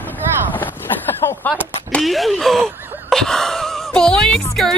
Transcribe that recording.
Ground. What? Bowling excursion.